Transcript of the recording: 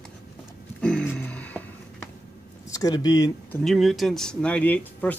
It's going to be the New Mutants 98 first